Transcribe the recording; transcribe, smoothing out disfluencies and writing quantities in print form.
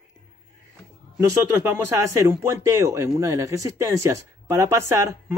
Nosotros vamos a hacer un puenteo en una de las resistencias para pasar